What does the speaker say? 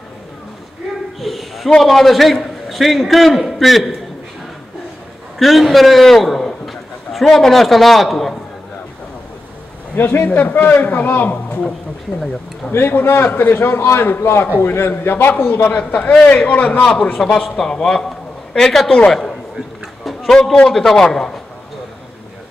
Suomalainen sin kymppi. 10 euroa. Suomalaista laatua. Ja sitten pöytälamppu. Niin kuin näette, niin se on ainutlaatuinen ja vakuutan, että ei ole naapurissa vastaavaa. Eikä tule. Se on tuontitavaraa.